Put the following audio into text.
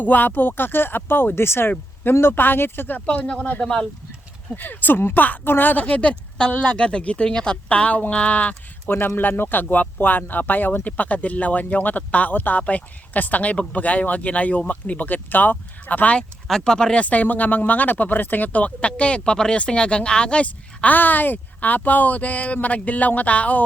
Gwapo ka ket, apo, deserve. Ngem no pangit ka ket, apo, ania kunada, Mal? Sumpa kunada ketdin. Talaga, dagitoy nga tattao nga kunam la no kagwapuan. Apay, awan ti pakadillawanyo nga tattao, ta apay, kasta nga ibagbagayo nga aginayumak ni baketko. Apay, agpaparehas tayo nga mangmangan, agpaparehas tayo nga tumaktakke, agpaparehas tayo nga agang-anges. Ay, apo, te, managdillaw nga tao.